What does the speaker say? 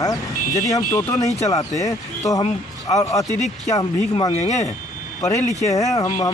यदि हम टोटो नहीं चलाते तो हम अतिरिक्त क्या हम भीख मांगेंगे? पढ़े लिखे हैं हम।